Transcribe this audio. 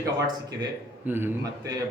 Award ಸಿಕ್ಕಿದೆ. ಮತ್ತೆ.